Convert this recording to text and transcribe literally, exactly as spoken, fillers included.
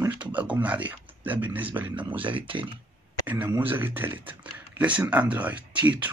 تبقى جملة عادية. ده بالنسبة للنموذج التاني. النموذج الثالث: listen and write. Teacher.